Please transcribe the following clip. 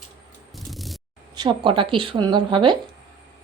সব কটা কি সুন্দরভাবে।